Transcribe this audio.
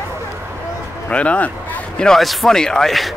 Right on. You know, it's funny.